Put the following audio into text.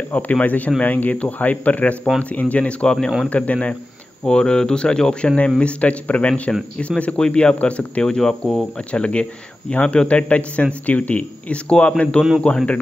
Optimisation में आएंगे तो hyper response engine, इसको आपने ऑन कर देना है। और दूसरा जो ऑप्शन है miss touch prevention, इसमें से कोई भी आप कर सकते हो जो आपको अच्छा लगे। यहाँ पे होता है टच सेंसिटिविटी, इसको आपने दोनों को 100।